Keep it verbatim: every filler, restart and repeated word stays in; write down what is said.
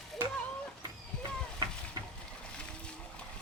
Iya, oh. Iya.